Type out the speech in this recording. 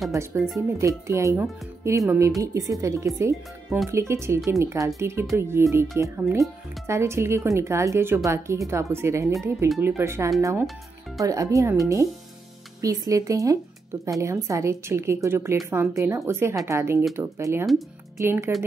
बचपन से मैं देखती आई हूँ, मेरी मम्मी भी इसी तरीके से मूंगफली के छिलके निकालती थी। तो ये देखिए हमने सारे छिलके को निकाल दिया, जो बाकी है तो आप उसे रहने दें, बिल्कुल भी परेशान ना हो। और अभी हम इन्हें पीस लेते हैं। तो पहले हम सारे छिलके को जो प्लेटफॉर्म पे ना उसे हटा देंगे। तो पहले हम क्लीन कर देंगे।